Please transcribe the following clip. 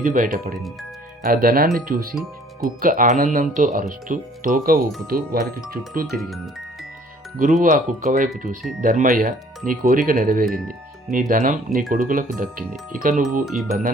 బయటపడింది. ఆ ధనాన్ని చూసి కుక్క ఆనందంతో అరుస్తూ తోక ఊపుతూ వారికి చుట్టూ తిరిగింది. గురువు ఆ కుక్క వైపు చూసి, ధర్మయ్య, నీ కోరిక నెరవేరింది. నీ ధనం నీ కొడుకులకు దక్కింది. ఇక నువ్వు ఈ బంధన.